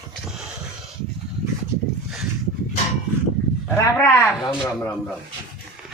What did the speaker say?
Ram Ram. Ram Ram Ram Ram.